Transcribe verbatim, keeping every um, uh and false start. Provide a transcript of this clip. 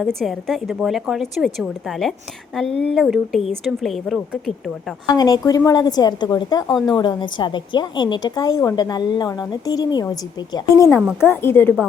ചേർത്ത് ഇതുപോലെ കുഴച്ച് വെച്ച് കൊടുത്താൽ നല്ലൊരു ടേസ്റ്റും ഫ്ലേവറും ഒക്കെ കിട്ടും കേട്ടോ. അങ്ങനെ കുരുമുളക് ചേർത്ത് കൊടുത്ത് ഒന്നുകൂടെ ഒന്ന് ചതയ്ക്കുക. എന്നിട്ട് കൈ കൊണ്ട് നല്ലോണം ഒന്ന് തിരുമി യോജിപ്പിക്കുക. ഇനി നമുക്ക് ഇതൊരു.